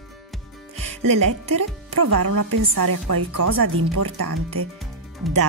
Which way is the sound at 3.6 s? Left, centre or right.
Right.